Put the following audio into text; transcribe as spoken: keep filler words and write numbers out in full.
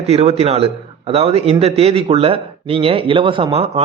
இருபத்தி நாலு, அதாவது இந்த தேதிக்குள்ளே நீங்கள் இலவசமாக.